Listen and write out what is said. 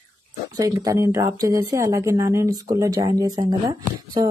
So ఇంక తనని drop చేసేసి అలాగే నాన్నని స్కూల్లో జాయిన్ చేశాం కదా. సో.